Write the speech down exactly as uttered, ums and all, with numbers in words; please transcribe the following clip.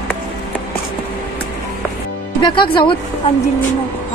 Тебя как зовут? Ангелина.